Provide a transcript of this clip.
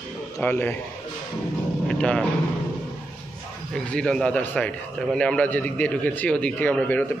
তাহলে এটা exit on the other side, তার মানে আমরা যেদিক দিয়ে ঢুকেছি ওদিক থেকে আমরা বেরোতে।